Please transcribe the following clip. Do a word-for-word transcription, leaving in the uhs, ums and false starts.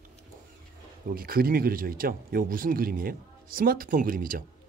여기 그림이 그려져 있죠? 이거 무슨 그림이에요? 스마트폰 그림이죠.